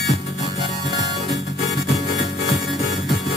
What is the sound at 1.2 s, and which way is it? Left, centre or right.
Music, centre.